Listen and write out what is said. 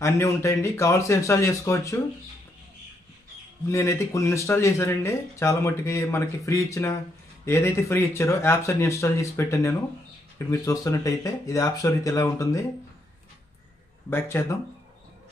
అన్నీ ఉంటాయండి. కావాల్సి ఇన్స్టాల్ చేసుకోవచ్చు. నేనైతే కొన్ని ఇన్స్టాల్ చేశానండి. చాలా మట్టుకి మనకి ఫ్రీ ఇచ్చిన ఏదైతే ఫ్రీ ఇచ్చారో యాప్స్ అన్ని ఇన్స్టాల్ చేసి పెట్టాను నేను. ఇక్కడ మీరు చూస్తున్నట్టయితే ఇది యాప్ స్టోర్ అయితే ఎలా ఉంటుంది. బ్యాక్ చేద్దాం.